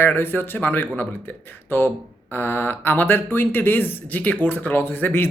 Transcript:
Add হয়েছে হচ্ছে মানবিক গুণাবলীতে। তো আমাদের 20 days GK course একটা লঞ্চ হয়েছে, 20।